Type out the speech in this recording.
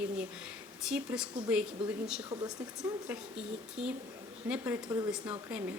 Ті прес-клуби, які були в інших обласних центрах і які не перетворились на окремі.